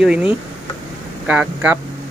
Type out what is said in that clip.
Ini kakap.